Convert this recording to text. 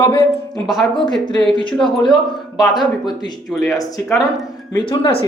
তবে ভাগ্যক্ষেত্রে কিছুটা হলেও বাধা বিপত্তি চলে আসছে, কারণ মিথুন রাশি।